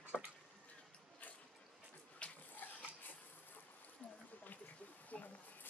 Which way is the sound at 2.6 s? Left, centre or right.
Left.